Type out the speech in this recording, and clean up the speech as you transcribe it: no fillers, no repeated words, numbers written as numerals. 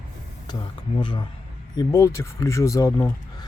Так, може, і болтик включу заодно.